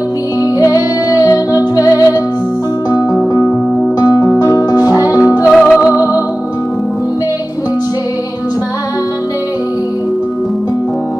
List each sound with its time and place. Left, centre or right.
0.4 s music: left
5.5 s music: centre
5.9 s music: left